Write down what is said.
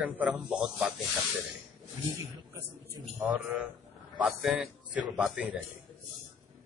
पर हम बहुत बातें करते रहे और बातें सिर्फ बातें ही रह गई।